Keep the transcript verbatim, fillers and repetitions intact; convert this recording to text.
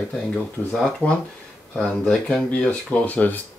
Angle to that one, and they can be as close as